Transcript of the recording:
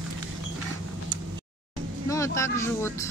Ну а также вот